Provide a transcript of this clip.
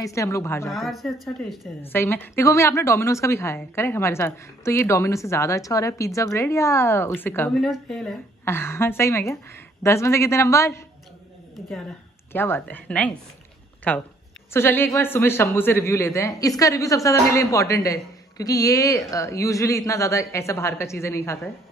इसलिए हम लोग बाहर जाते हैं। बाहर से अच्छा टेस्ट है। सही में। देखो मैं आपने डोमिनोज का भी खाया है, करेक्ट, हमारे साथ, तो ये डोमिनोज से ज़्यादा अच्छा हो रहा है पिज्ज़ा ब्रेड या उससे कम? डोमिनोज फेल है। सही में क्या? 10 में से कितने नंबर? 11। क्या बात है, नाइस। खाओ। सो चलिए एक बार सुमित शंभू से रिव्यू लेते हैं। इसका रिव्यू सबसे ज़्यादा मेरे लिए इंपॉर्टेंट है क्योंकि ये यूजुअली इतना ज़्यादा ऐसा बाहर का चीज़ें नहीं खाता है।